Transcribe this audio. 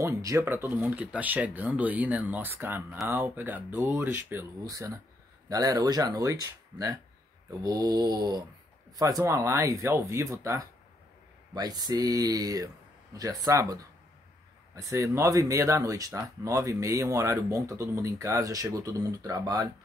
Bom dia para todo mundo que tá chegando aí, né, no nosso canal, Pegadores de Pelúcia, né? Galera, hoje à noite, né, eu vou fazer uma live ao vivo, tá? Vai ser, hoje é sábado, vai ser 9:30 da noite, tá? 9:30, um horário bom, tá todo mundo em casa, já chegou todo mundo do trabalho.